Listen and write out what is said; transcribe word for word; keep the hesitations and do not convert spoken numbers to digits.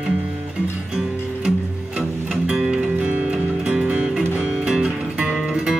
(no speech)